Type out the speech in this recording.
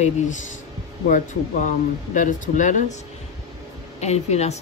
These word to letters to letters. And if you're not